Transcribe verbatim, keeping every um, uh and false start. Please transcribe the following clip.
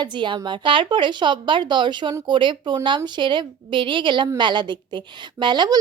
জি আমার। তারপরে সববার দর্শন করে প্রণাম সেরে বেরিয়ে গেলাম মেলা দেখতে। মেলা বলতে।